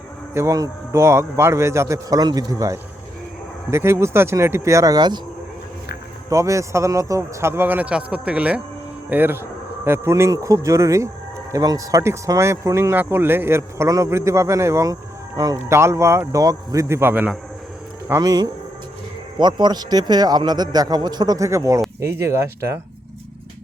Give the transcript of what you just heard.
এবং ডগ বাড়বে, যাতে ফলন বৃদ্ধি পায়। দেখেই বুঝতে পারছেন এটি পেয়ারা গাছ। টবে সাধারণত ছাদ বাগানে চাষ করতে গেলে এর প্রুনিং খুব জরুরি এবং সঠিক সময়ে প্রুনিং না করলে এর ফলনও বৃদ্ধি পাবে না এবং ডাল বা ডগ বৃদ্ধি পাবে না। আমি পরপর স্টেপে আপনাদের দেখাবো ছোট থেকে বড়। এই যে গাছটা।